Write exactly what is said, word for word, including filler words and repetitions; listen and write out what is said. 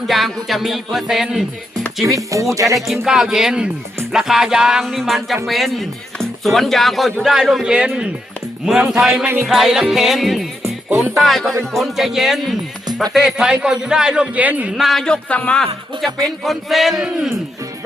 ยางกูจะมีเปอร์เซ็นต์ ชีวิตกูจะได้กินข้าวเย็น ราคายางนี่มันจำเป็น สวนยางก็อยู่ได้ร่มเย็น เมืองไทยไม่มีใครลำเค็ญคนใต้ก็เป็นคนใจเย็น ประเทศไทยก็อยู่ได้ร่มเย็น นายกสั่งมากูจะเป็นคนเซ็น